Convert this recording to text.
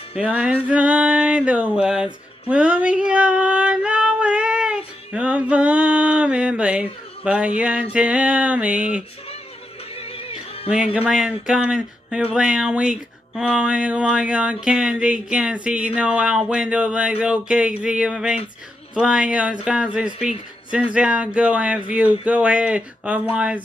Behind the words will be on the way, no foreign place, but you tell me. We can come coming, we're playing week. Oh, on candy, can't see no out window like okay, see your face. Fly your constantly speak since I go if you go ahead or want.